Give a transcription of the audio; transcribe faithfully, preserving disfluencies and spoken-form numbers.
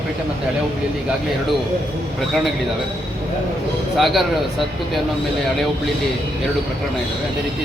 ಪೇಟೆ ಮತ್ತು ಹಳೆ ಹುಬ್ಬಳ್ಳಿಯಲ್ಲಿ ಈಗಾಗಲೇ ಎರಡು ಪ್ರಕರಣಗಳಿದ್ದಾವೆ. ಸಾಗರ್ ಸತ್ಪುತೆ ಅನ್ನೋ ಮೇಲೆ ಹಳೆ ಹುಬ್ಬಳ್ಳಿಯಲ್ಲಿ ಎರಡು ಪ್ರಕರಣ ಇದ್ದಾವೆ. ಅದೇ ರೀತಿ.